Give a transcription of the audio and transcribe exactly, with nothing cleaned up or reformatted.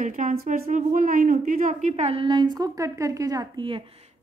Transversal वो line होती है जो आपकी पैरेलल लाइंस को कट करके जाती है।